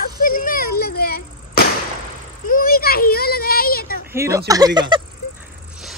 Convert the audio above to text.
Film में लग रहा है, मूवी का हीरो लग रहा है ये तो। हीरो। कौन सी मूवी का?